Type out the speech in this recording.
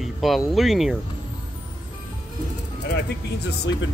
Balloonier. I think Beans is sleeping.